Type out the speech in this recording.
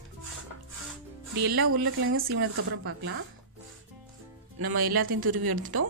இப்படி எல்லா உருளைக்கிழங்கும் சீவினதுக்கப்புறம் பார்க்கலாம். நம்ம எல்லாத்தையும் துருவி எடுத்துட்டோம்.